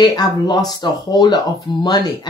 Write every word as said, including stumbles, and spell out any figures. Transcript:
They have lost a whole lot of money.